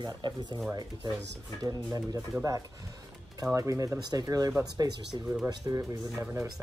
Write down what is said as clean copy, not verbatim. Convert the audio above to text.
We got everything right, because if we didn't, then we'd have to go back. Kind of like we made the mistake earlier about the spacer. See, if we would have rushed through it, we would never notice that.